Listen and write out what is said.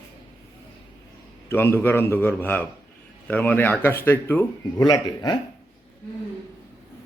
একটু অন্ধকার অন্ধকার ভাব, তার মানে আকাশটা একটু ঘোলাটে। হ্যাঁ।